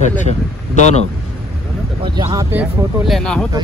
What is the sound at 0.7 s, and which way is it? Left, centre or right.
Speech, left.